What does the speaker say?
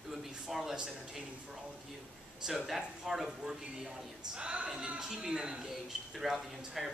It would be far less entertaining for all of you. So that's part of working the audience and in keeping them engaged throughout the entire